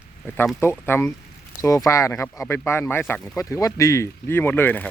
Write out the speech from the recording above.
ไปทำโต๊ะทำโซฟานะครับ เอาไปบ้านไม้สักก็ถือว่าดีดีหมดเลยนะครับ